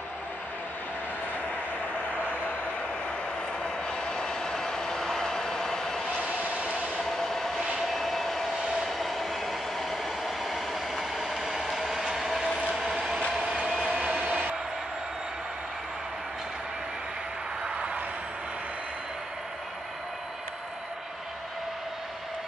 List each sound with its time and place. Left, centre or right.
3.6 s vehicle: centre
5.2 s a sound: centre
6.3 s train: right
7.1 s train: centre
7.8 s vehicle: centre
8.8 s train: centre
11.8 s ratchet: centre
13.7 s vehicle: centre
14.2 s a sound: right